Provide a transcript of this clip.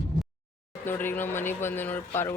ನೋಡ್ರಿ, ಈಗ ನಾವು ಮನೆಗೆ ಬಂದೆ ನೋಡ್ರಿ. ಪಾರು.